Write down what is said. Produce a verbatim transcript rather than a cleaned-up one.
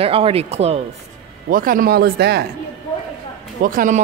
They're already closed. What kind of mall is that? What kind of mall?